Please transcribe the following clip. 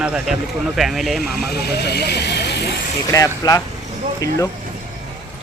आपली पूर्ण फॅमिली आहे मामासोबत सगळी. इकडे आपला पिल्लू.